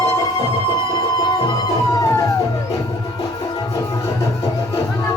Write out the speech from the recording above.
(no speech)